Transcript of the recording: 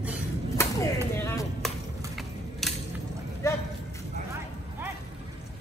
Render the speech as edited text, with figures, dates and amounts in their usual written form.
Nhẹ nhàng.